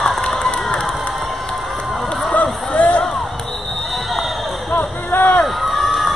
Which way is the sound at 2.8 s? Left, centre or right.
Left.